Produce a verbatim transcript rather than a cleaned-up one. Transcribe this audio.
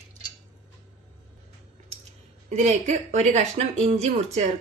ഇതിലേക്ക് ഒരു കഷ്ണം ഇഞ്ചി മുറിച്ച് ചേർക്കാം.